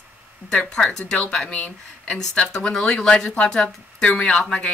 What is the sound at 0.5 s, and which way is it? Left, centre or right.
Speech, centre.